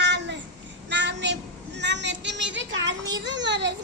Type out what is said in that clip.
నా నెత్తి మీద, కాలు మీద.